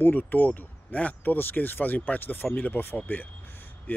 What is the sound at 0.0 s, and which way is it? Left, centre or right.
Speech, left.